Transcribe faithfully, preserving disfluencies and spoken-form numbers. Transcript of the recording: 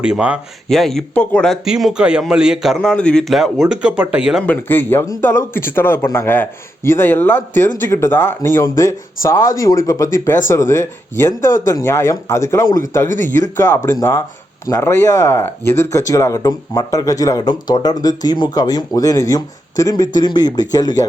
முடியுமா? ஏன் இப்போ கூட திமுக எம்எல்ஏ கருணாநிதி வீட்டில் ஒடுக்கப்பட்ட இளம்பெண்ணுக்கு எந்த அளவுக்கு சித்திரவதை பண்ணாங்க? இதையெல்லாம் தெரிஞ்சுக்கிட்டு தான் நீங்கள் வந்து சாதி ஒழிப்பை பற்றி பேசுறது எந்த வித நியாயம்? அதுக்கெல்லாம் உங்களுக்கு தகுதி இருக்கா அப்படின்னு தான் நிறைய எதிர்கட்சிகளாகட்டும் மற்ற கட்சிகளாகட்டும் தொடர்ந்து திமுகவையும் உதயநிதியும் திரும்பி திரும்பி இப்படி கேள்வி கேட்க.